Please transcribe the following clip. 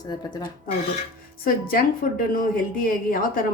ಪ್ರತಿಭಾ. ಹೌದು. So junk ಫುಡ್ಡನ್ನು ಹೆಲ್ದಿಯಾಗಿ ಯಾವ ಥರ.